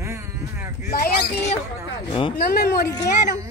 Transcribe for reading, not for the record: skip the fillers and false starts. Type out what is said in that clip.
Vaya, tío. ¿Ah? No me mordieron.